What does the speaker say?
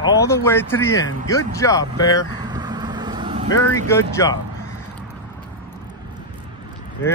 All the way to the end. Good job, Bear. Very good job.